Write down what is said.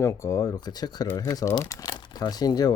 거 이렇게 체크를 해서 다시 이제.